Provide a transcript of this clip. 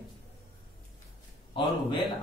और वेल।